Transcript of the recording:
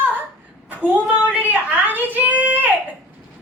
고마울 일이 아니지.